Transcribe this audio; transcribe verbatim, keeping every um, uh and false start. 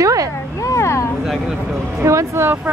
Do it. Yeah. Is that gonna feel? Who wants a little